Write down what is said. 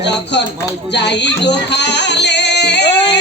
যখন যাই গো হালে।